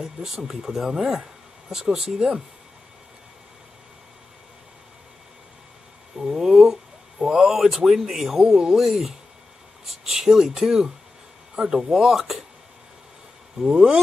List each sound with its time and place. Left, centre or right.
0.0 s speech: centre
6.2 s speech: centre
13.6 s speech: centre